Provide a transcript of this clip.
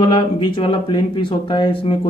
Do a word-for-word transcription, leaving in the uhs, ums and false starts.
वाला बीच वाला plane piece होता है, इसमें कोई।